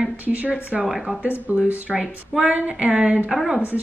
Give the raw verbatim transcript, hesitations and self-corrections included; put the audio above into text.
T-shirt. So I got this blue striped one, and I don't know, this is